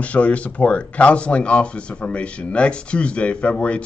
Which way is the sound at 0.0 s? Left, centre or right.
Left.